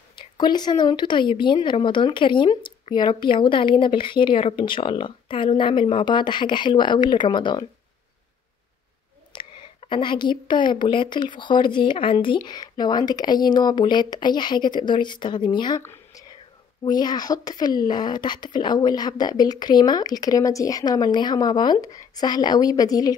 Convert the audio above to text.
كل سنة وأنتم طيبين، رمضان كريم، ويا رب يعود علينا بالخير يا رب ان شاء الله. تعالوا نعمل مع بعض حاجة حلوة قوي لرمضان. أنا هجيب بولات الفخار دي عندي، لو عندك اي نوع بولات اي حاجة تقدري تستخدميها. وهحط تحت في الأول هبدأ بالكريمة. الكريمة دي إحنا عملناها مع بعض، سهل قوي، بديل.